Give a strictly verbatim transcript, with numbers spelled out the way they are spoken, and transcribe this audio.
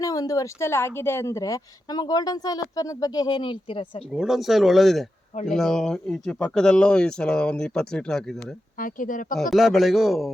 ಒಂದು ವರ್ಷದಲ್ಲಿ ಆಗಿದೆ ಅಂದ್ರೆ ನಮ್ಮ ಗೋಲ್ಡನ್ ಸಾಯಿಲ್ ಉತ್ಪನ್ನದ ಬಗ್ಗೆ ಏನ್ ಹೇಳ್ತೀರಾ sir? Golden soil ಒಳ್ಳೇದಿದೆ. ಒಳ್ಳೆ ಇಲ್ಲ, ಈಚೆ ಪಕ್ಕದಲ್ಲೂ ಈ ಸಲ ಒಂದು ಇಪ್ಪತ್ತು ಲೀಟರ್ ಹಾಕಿದ್ದಾರೆ. ಹಾಕಿದ್ದಾರೆ ಪಕ್ಕ. ಎಲ್ಲ ಬೆಳೆಗೂ.